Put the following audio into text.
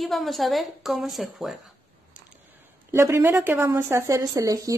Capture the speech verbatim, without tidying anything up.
Y vamos a ver cómo se juega. Lo primero que vamos a hacer es elegir